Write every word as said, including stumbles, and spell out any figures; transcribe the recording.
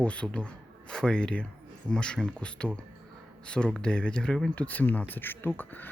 Посуду Фейрі в машинку сто сорок дев'ять гривень, тут сімнадцять штук.